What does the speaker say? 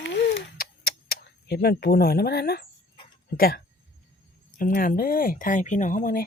เห็ดมันปูน้อยเนาะบ่าวดานเนาะ จ้ะ งามๆ เลย ถ่ายพี่น้องเฮาเบิ่งแหน่